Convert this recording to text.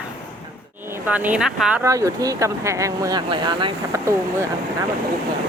นี่ตอนนี้นะคะเราอยู่ที่กำแพงเมืองแล้วนะคะประตูเมืองนะประตูเมือง